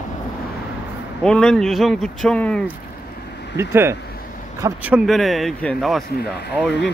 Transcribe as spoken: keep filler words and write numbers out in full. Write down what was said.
오늘은 유성구청 밑에 갑천변에 이렇게 나왔습니다. 어, 여긴.